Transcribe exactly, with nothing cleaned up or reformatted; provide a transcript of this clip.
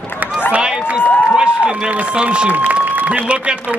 Scientists question their assumptions. We look at the